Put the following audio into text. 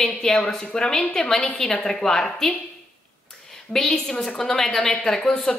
20 euro sicuramente, manichina tre quarti, bellissimo secondo me da mettere con sotto.